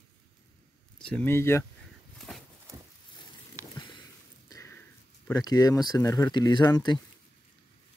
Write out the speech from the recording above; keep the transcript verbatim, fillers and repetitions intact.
Semilla. Por aquí debemos tener fertilizante.